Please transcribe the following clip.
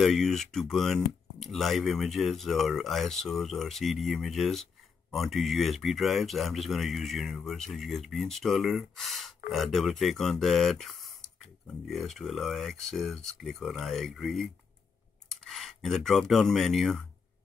Are used to burn live images or ISOs or CD images onto USB drives. I'm just going to use Universal USB Installer. Double click on that, click on yes to allow access, click on I agree. In the drop down menu,